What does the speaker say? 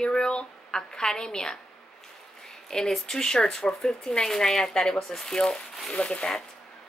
Hero Academia. And it's two shirts for $15.99. I thought it was a steal. Look at that.